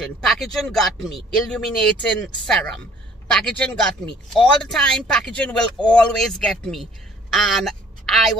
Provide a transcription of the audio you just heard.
Packaging got me. Illuminating serum. Packaging got me. All the time, packaging will always get me. And I